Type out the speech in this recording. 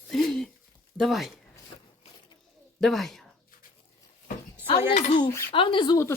Давай. Давай. А внизу то.